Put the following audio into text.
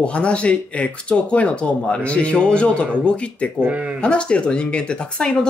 話、口調、声のトーンもあるし、表情とか動きってこう、話してると人間ってたくさんいろんな